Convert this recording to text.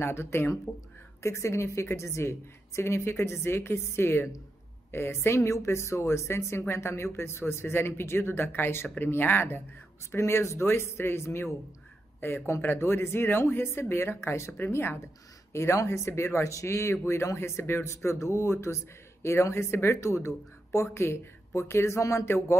Tempo. O que que significa dizer? Significa dizer que se 100 mil pessoas, 150 mil pessoas fizerem pedido da caixa premiada, os primeiros 2, 3 mil compradores irão receber a caixa premiada. Irão receber o artigo, irão receber os produtos, irão receber tudo. Por quê? Porque eles vão manter o golpe.